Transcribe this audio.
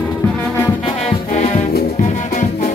(no speech)